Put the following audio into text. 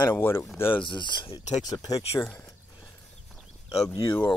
Kind of what it does is it takes a picture of you or